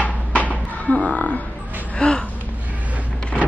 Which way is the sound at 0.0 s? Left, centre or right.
Left.